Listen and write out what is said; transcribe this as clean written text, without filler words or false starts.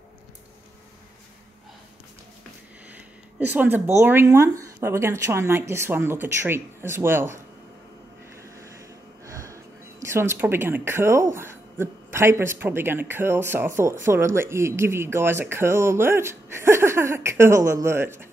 This one's a boring one, but we're going to try and make this one look a treat as well. This one's probably going to curl. The paper is probably going to curl, so I thought I'd give you guys a curl alert. Curl alert.